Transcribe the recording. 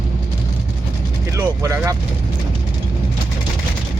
พิษโลกหมดแล้วครับ